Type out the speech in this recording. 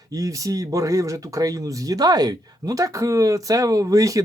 і всі борги вже ту країну з'їдають, ну так це вихід.